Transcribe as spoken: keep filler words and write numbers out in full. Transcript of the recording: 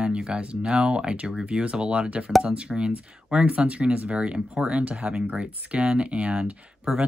And you guys know I do reviews of a lot of different sunscreens. Wearing sunscreen is very important to having great skin and preventing